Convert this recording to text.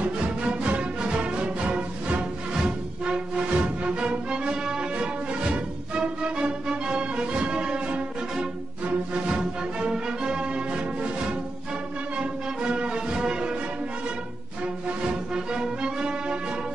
(no speech)